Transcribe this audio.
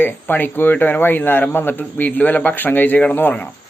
പണിക്ക് പോയിട്ട് അവന് വൈകുന്നേരം വന്നിട്ട് വീട്ടിൽ വല്ല ഭക്ഷണം കഴിച്ച് കിടന്ന് ഉറങ്ങണം.